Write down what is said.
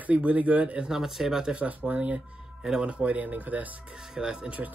Actually, really good. There's not much to say about this without spoiling it. I don't want to spoil the ending for this because that's interesting.